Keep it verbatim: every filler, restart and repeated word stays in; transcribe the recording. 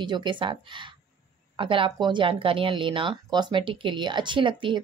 चीज़ों के साथ। अगर आपको जानकारियाँ लेना कॉस्मेटिक के लिए अच्छी लगती है।